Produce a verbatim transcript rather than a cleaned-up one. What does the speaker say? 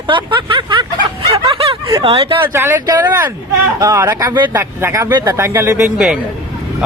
Oh, ikaw, challenge ka na naman. Oh, nakabit, nak- nakabit, natanggal ni Bingbing.